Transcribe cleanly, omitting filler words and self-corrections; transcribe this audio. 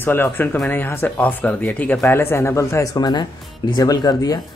इस वाले ऑप्शन को मैंने यहाँ से ऑफ कर दिया, ठीक है। पहले से एनेबल था, इसको मैंने डिसेबल कर दिया।